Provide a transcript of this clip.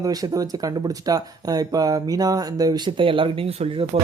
அந்த விஷயத்தை வச்சு கண்டுபிடிச்சிட்டா. இப்போ மீனா இந்த விஷயத்தை எல்லாருக்கிட்டையும் சொல்லிட்டு போறா.